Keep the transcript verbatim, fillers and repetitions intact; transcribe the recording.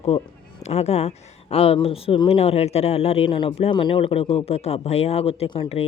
ಆಗ ಮೀನವ್ರು ಹೇಳ್ತಾರೆ, ಅಲ್ಲ ರೀ, ನಾನೊಬ್ಬಳೇ ಮನೆ ಒಳಗಡೆ ಹೋಗ್ಬೇಕಾ, ಭಯ ಆಗುತ್ತೆ ಕಣ್ರೀ.